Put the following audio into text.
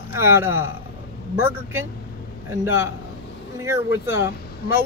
At Burger King, and I'm here with my